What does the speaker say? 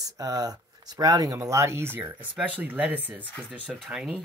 Sprouting them a lot easier, especially lettuces because they're so tiny.